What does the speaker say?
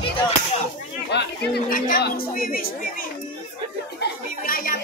Kacang suwiwi, suwiwi. Suwiwi ayam.